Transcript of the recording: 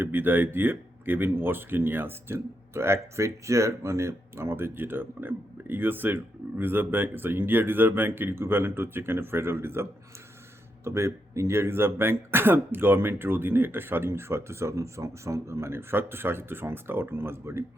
বিদায় দিয়ে কেভিন ওয়ার্শকে নিয়ে আসছেন। তো এক ফেড চেয়ার মানে আমাদের যেটা মানে ইউএসের reserve bank, sorry, ইন্ডিয়ার রিজার্ভ ব্যাংকের ইকুইভ্যালেন্ট হচ্ছে এখানে ফেডারেল রিজার্ভ। তবে India reserve bank গভর্নমেন্টের অধীনে একটা স্বাধীন স্বায়ত্তশাসন, মানে স্বায়ত্তশাসিত সংস্থা, অটোনোমাস বডি।